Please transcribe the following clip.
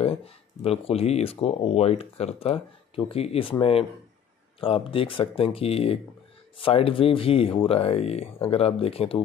बिल्कुल ही इसको अवॉइड करता, क्योंकि इसमें आप देख सकते हैं कि एक साइड वेव ही हो रहा है ये। अगर आप देखें तो।